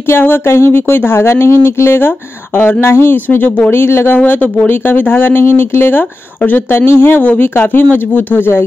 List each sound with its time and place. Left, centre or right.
0.1 s speech: left
3.3 s speech: left
3.7 s speech: left